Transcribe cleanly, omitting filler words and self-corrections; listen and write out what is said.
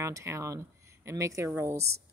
Town and make their rolls.